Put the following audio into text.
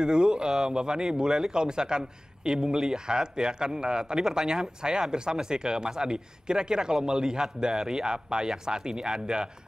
Dulu Mbak Fani, Bu Leli, kalau misalkan Ibu melihat ya kan, tadi pertanyaan saya hampir sama sih ke Mas Adi. Kira-kira kalau melihat dari apa yang saat ini ada,